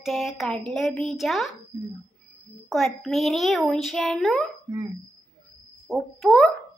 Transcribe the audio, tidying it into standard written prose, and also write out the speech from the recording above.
ಮತ್ತು ಕಡಲೆ ಬೀಜ, ಕೊತ್ತಂಬರಿ, ಹುಣಸೆಹಣ್ಣು, ಉಪ್ಪು.